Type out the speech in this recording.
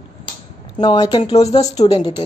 Now I can close the student detail.